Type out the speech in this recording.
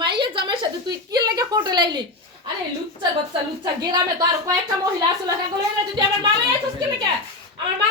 মাইয়ের জামাইয়ের সাথে তুই কি লাগে হোটেল আইলি? আরে লুচ্চার বাচ্চা লুচ্চা, গ্রামে তো আর কয়েকটা মহিলা আসলে, হ্যাঁ, যদি আমার মা আইছিস কি লাগে? আমার মা।